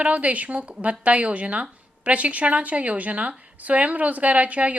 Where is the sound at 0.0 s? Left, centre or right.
Right.